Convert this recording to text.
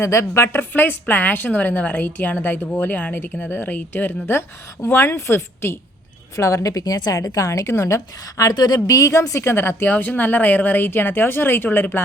Butterfly splash എന്ന് പറയുന്ന വെറൈറ്റിയാണ്. ഇതാ ഇതുപോലെയാണ് ഇരിക്കുന്നത്. റേറ്റ് വരുന്നത് 150. ഫ്ലവറിന്റെ പിക്ക് ഞാൻ സൈഡ് കാണിക്കുന്നുണ്ട്. അടുത്ത് വരുന്നത് ബീഗം സിക്കന്ദർ, അത്യാവശ്യം നല്ല റെയർ വെറൈറ്റിയാണ്. അത്യാവശ്യം റേറ്റ് ഉള്ളൊരു.